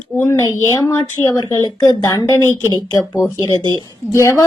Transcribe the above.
உன்னை ஏமாற்றியவர்களுக்கு தண்டனை கிடைக்கப் போகிறது.